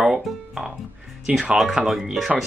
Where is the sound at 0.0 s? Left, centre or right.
Centre.